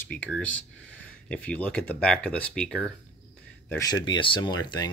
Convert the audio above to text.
Speakers. If you look at the back of the speaker, there should be a similar thing.